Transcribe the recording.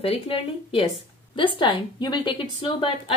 Very clearly? Yes. This time you will take it slow, but I